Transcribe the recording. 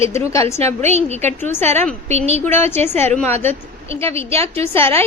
ఇద్దరు కలిసినప్పుడు. ఇంక ఇక్కడ చూసారా, పిన్ని కూడా వచ్చేసారు మాతో. ఇంకా విద్యాకు చూసారా,